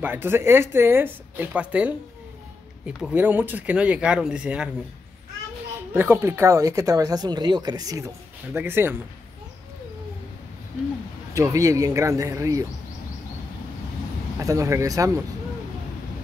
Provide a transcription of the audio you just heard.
Va, entonces este es el pastel. Y pues hubieron muchos que no llegaron, dice Armin. Pero es complicado, y es que atravesarse un río crecido, ¿verdad que se llama? No. Yo vi bien grande ese río. Hasta nos regresamos.